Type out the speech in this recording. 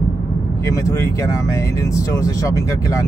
कि मैं थोड़ी क्या नाम है इंडियन स्टोर से शॉपिंग करके लानी।